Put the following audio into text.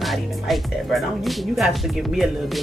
Not even like that, bro. Don't you guys forgive me a little bit.